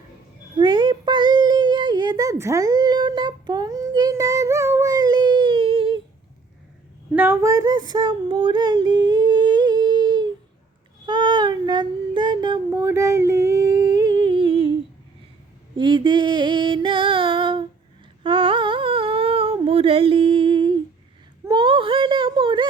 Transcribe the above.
రేపల్లియ ఎద ఝల్లున పొంగిన రవళి, నవరస మురళి, ఆనందన మురళి, ఇదేనా ఆ మురళి, మోహన మురళి.